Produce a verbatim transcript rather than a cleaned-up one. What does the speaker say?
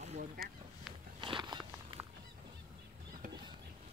Không quên cắt.